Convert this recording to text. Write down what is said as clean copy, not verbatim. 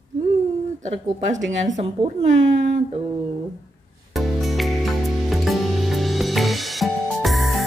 Terkupas dengan sempurna tuh.